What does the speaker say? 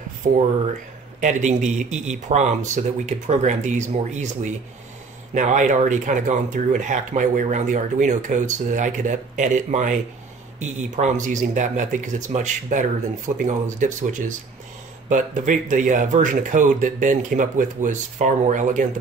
For editing the EEPROMs so that we could program these more easily. Now, I had already kind of gone through and hacked my way around the Arduino code so that I could edit my EEPROMs using that method because it's much better than flipping all those dip switches. But the version of code that Ben came up with was far more elegant.